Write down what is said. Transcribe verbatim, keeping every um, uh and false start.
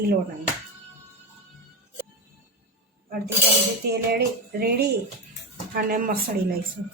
લોટને અડધી ચમચી તેલ રેડી રેડી અને મસળી લઈશું.